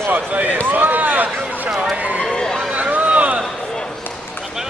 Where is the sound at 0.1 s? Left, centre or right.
Right.